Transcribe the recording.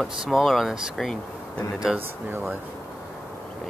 Much smaller on the screen than it does in real life.